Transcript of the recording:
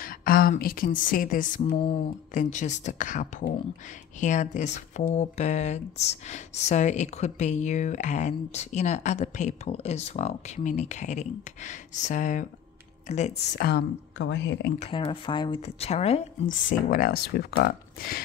You can see there's more than just a couple. Here there's four birds. So it could be you and, you know, other people as well communicating. So let's go ahead and clarify with the tarot and see what else we've got.